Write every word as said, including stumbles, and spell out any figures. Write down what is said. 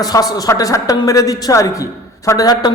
শটে ষাটটাং মেরে দিচ্ছ আর কি, শটে ষাটটাং।